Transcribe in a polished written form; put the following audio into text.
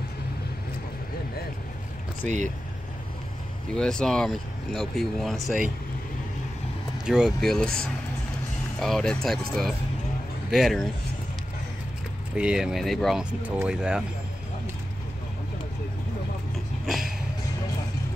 See it. U.S. Army. You know, people want to say drug dealers, all that type of stuff. Veterans. But yeah, man, they brought some toys out.